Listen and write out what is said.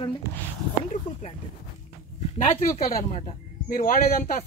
Wonderful plant ఇది, natural colour అనమాట. మీరు వాడేదంతా.